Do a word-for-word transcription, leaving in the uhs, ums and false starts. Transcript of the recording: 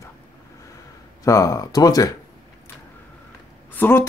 자, 두 번째.